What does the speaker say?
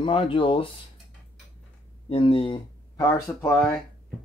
Modules in the power supply.